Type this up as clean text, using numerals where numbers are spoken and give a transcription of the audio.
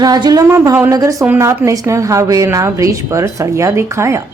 રાજુલામાં Bhavnagar Somnath national હાઈવેના bridge પર સળિયા દેખાયા.